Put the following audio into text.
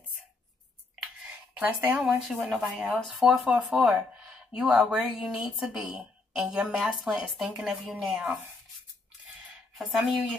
Plus, they don't want you with nobody else. 444. You are where you need to be, and your masculine is thinking of you now. For some of you, your